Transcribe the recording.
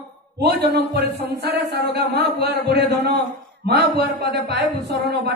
ପୁଅ ଜନମ ପରେ ସଂସାରେ ସାରଗା, ମା ବୁଆର ବଢ଼େ ଧନ, ମା ବୁଆର ପାଦେ ପାଏବୁ ଶରଣ।